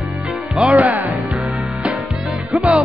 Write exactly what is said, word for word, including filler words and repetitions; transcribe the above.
All right. Come on.